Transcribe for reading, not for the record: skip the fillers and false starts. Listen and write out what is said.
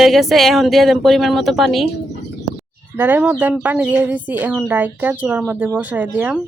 হয়ে গেছে, এখন দিয়ে দেন পরিমাণ মতো পানি। ডালের মধ্যে আমি পানি দিয়ে দিছি। এখন ডাইকা চুলার মধ্যে বসায় দিলাম।